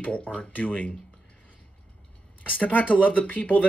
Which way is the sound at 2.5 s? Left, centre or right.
Left.